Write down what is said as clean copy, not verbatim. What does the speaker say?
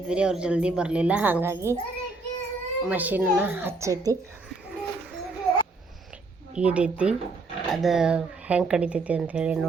ರೀ, ಅವ್ರು ಜಲ್ದಿ ಬರಲಿಲ್ಲ, ಹಾಗಾಗಿ ಮಷೀನನ್ನು ಹಚ್ಚೈತಿ. ಈ ರೀತಿ ಅದು ಹೆಂಗೆ ಕಡಿತೈತಿ ಅಂಥೇಳಿ.